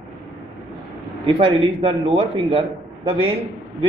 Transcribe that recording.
If I release the lower finger, the vein